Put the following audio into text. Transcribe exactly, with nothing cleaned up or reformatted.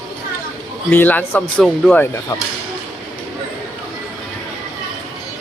มีร้านซัมซุงด้วยนะครับ